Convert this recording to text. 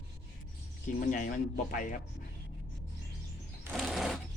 กิ่งมันใหญ่มันบ่ไปครับ